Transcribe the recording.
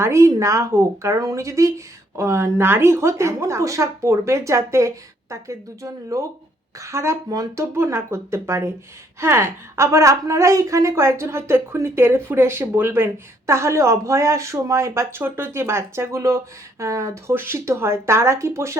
নারী না হোক, কারণ উনি যদি নারী হতেন এমন পোশাক পরবে যাতে তাকে দুজন লোক খারাপ মন্তব্য না করতে পারে। হ্যাঁ, আবার আপনারাই এখানে কয়েকজন হয়তো এক্ষুনি তেড়ে ফুড়ে এসে বলবেন, তাহলে অভয়ার সময় বা ছোট যে বাচ্চাগুলো ধর্ষিত হয় তারা কি পোশাক